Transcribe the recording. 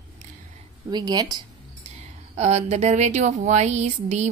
We get the derivative of y is dy.